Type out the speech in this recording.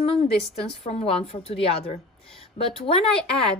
Distance from one to the other. But when I add